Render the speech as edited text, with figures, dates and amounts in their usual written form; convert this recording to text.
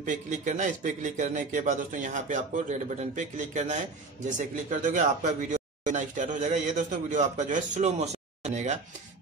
पे क्लिक करना है। इस पे क्लिक करने के बाद दोस्तों यहाँ पे आपको रेड बटन पे क्लिक करना है। जैसे क्लिक कर दोगे आपका वीडियो स्टार्ट हो जाएगा। ये दोस्तों वीडियो आपका जो है स्लो मोशन बनेगा।